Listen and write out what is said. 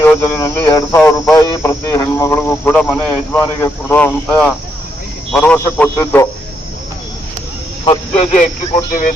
ಯೋಜನೆಯಲ್ಲಿ 2000 ರೂಪಾಯಿ ಪ್ರತಿ ಹೆಣ್ಮಗಳಿಗೂ ಕೂಡ ಮನೆ ಯಜಮಾನಿಗೆ ಕೊಡುವಂತ ಭರವಸೆ ಕೊಟ್ಟಿದ್ದು. 10 ಕೆಜಿ ಅಕ್ಕಿ ಕೊಡ್ತೀವಿ.